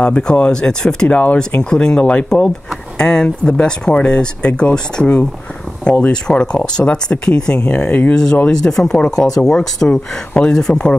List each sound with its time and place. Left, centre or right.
0.0 s speech: centre
1.7 s speech: centre
8.5 s speech: centre